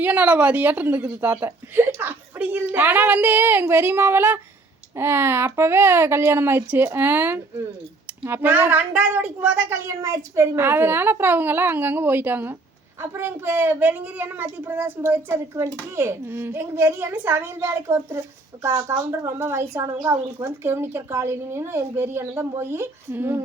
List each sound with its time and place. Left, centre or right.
0.0 s a woman's voice: right
10.0 s a woman's voice: right